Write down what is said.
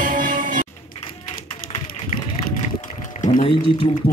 Wananchi.